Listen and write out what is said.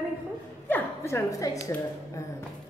Goed? Ja, we zijn nog steeds.